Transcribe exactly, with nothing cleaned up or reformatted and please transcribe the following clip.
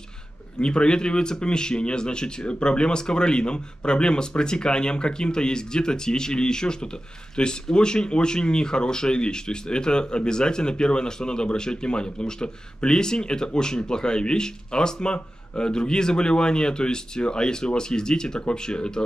Не проветривается помещение, значит, проблема с ковролином, проблема с протеканием каким-то, есть где-то течь или еще что-то. То есть очень-очень нехорошая вещь. То есть это обязательно первое, на что надо обращать внимание, потому что плесень — это очень плохая вещь, астма, другие заболевания, то есть, а если у вас есть дети, так вообще это